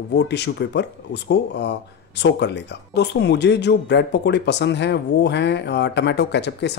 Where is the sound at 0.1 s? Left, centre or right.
Left.